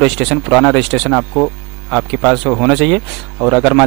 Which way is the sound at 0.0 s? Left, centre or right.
Centre.